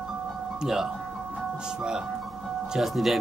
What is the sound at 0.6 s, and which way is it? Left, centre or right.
Music, centre.